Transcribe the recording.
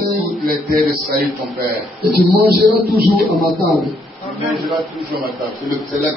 Toutes les terres saluent ton père. Et tu mangeras toujours à ma table. Tu mangeras toujours à ma table. C'est là.